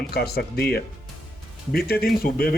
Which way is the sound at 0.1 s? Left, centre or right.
Left.